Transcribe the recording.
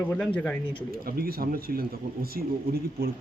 বললাম যে গাড়ি নিয়ে চলে যাও। আপনি কি সামনে ছিলেন তখন? ওসি উনি কি?